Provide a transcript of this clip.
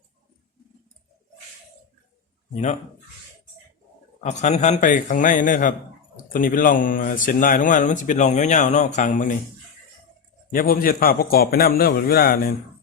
นี่เนาะ เอาหันไปข้างในเด้อครับ ตัวนี้เป็นร่องเส้นลายลงมาแล้วมันสิเป็นร่องยาวๆเนาะข้างเบิ่งนี่ เดี๋ยวผมสิเฮ็ดภาพประกอบไปนำเด้อเวลานี่